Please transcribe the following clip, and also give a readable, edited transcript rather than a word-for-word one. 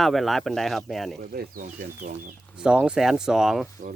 ไว้หลายปานใดครับแม่นี่ เปิดได้202,000ครับ 202,000